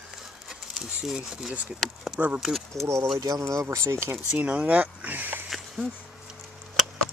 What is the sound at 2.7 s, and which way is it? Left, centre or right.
Speech, right.